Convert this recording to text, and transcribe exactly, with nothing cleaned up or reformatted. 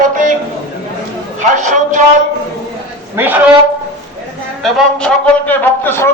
প্রতীক হাস্যোজ্জ্বল, মিশক এবং সকলকে ভক্তি।